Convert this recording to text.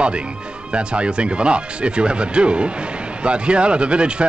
Plodding. That's how you think of an ox, if you ever do. But here at a village fair.